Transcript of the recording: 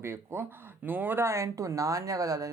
ಬೇಕು. 108 ನಾಣ್ಯಗಳ.